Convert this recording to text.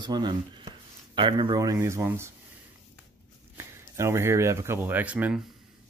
One, and I remember owning these ones. And over here we have a couple of X-Men.